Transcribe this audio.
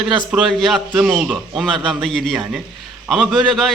Biraz proalgiye attığım oldu. Onlardan da yedi yani. Ama böyle gayet